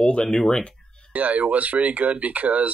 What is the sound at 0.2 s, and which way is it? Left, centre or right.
Speech, centre.